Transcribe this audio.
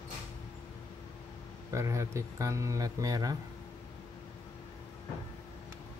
Perhatikan LED merah.